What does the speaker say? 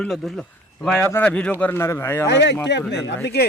ভাই আপনারা ভিডিও করেন না রে ভাই, আমাকে মাফ করে দেন ভাই। আপনি কে?